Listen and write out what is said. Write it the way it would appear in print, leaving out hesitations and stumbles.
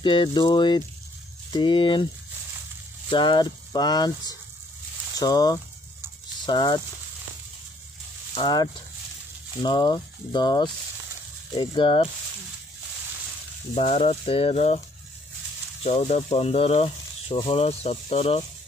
1, 2, 3, 4, 5, 6, 7, 8, 9, 10, 11, 12, 13, 14, 15, 16, 17।